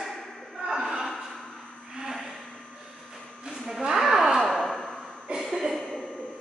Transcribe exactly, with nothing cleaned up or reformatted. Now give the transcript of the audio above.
Wow.